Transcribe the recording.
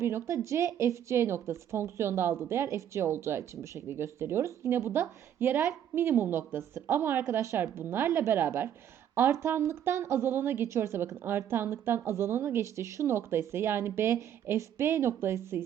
Bir nokta C, FC noktası. Fonksiyonda aldığı değer FC olacağı için bu şekilde gösteriyoruz. Yine bu da yerel minimum noktasıdır. Ama arkadaşlar bunlarla beraber artanlıktan azalana geçiyorsa, bakın artanlıktan azalana geçti şu nokta ise, yani B, FB noktası.